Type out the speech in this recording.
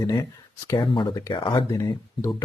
Scan ಮಾಡೋದಕ್ಕೆ ಆಗದೇನೆ ದೊಡ್ಡ.